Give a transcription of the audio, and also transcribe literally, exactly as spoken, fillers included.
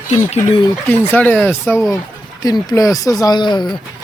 तीन किलो, तीन साडे सव्वा तीन प्लसच.